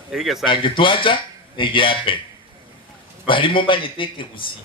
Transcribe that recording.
Egesangi twacha egiape. Bari momanyete Ekegusii.